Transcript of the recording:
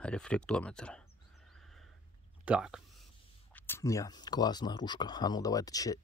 Рефлектометр. Так. Ні, класна грушка. А ну давайте ще.